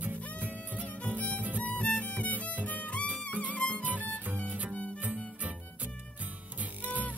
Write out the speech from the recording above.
(no speech)